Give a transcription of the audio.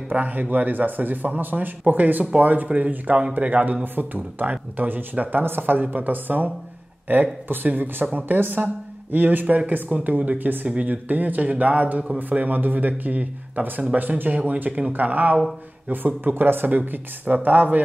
Para regularizar essas informações, porque isso pode prejudicar o empregado no futuro, tá? Então a gente ainda está nessa fase de implantação, é possível que isso aconteça e eu espero que esse conteúdo aqui, esse vídeo tenha te ajudado. Como eu falei, é uma dúvida que estava sendo bastante recorrente aqui no canal. Eu fui procurar saber o que que se tratava e